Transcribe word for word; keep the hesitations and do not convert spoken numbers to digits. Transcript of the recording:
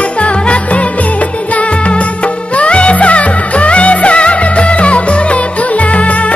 तो रात बीत जाए। कैसन कैसन तोरा बुरे फुला।